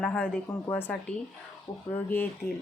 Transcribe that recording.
हळदी कुंकवासाठी उपयोगी येतील.